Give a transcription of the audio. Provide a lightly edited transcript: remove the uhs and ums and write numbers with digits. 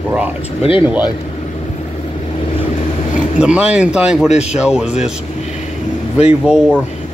Garage. But anyway, the main thing for this show is this Vevor